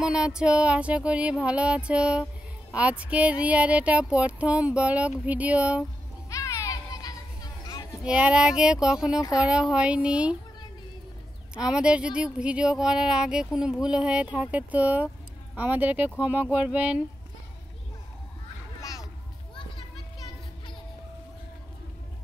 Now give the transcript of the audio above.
কেমন আছো? আশা করি ভালো আছো। আজকে রিয়ার এটা প্রথম ব্লগ ভিডিও, এর আগে কখনো করা হয়নি। আমাদের যদি ভিডিও করার আগে কোনো ভুল হয়ে থাকে তো আমাদেরকে ক্ষমা করবেন।